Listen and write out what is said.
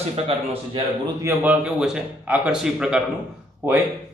પ્રકારનું છે, જ્યારે ગુરુત્વીય બળ કેવું હશે? આકર્ષી પ્રકારનું હોય.